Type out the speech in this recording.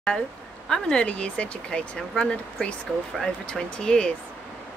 Hello, I'm an early years educator and run a preschool for over 20 years.